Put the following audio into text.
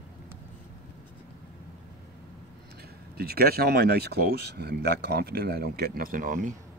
Did you catch all my nice clothes? I'm that confident I don't get nothing on me.